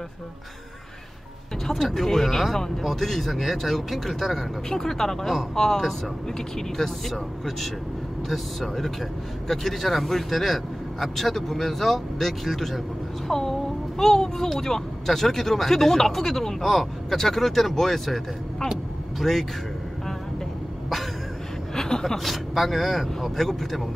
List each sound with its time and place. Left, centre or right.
1.9 s speech: centre
4.6 s speech: centre
6.8 s speech: centre
13.3 s speech: centre
21.7 s speech: centre
22.0 s speech: centre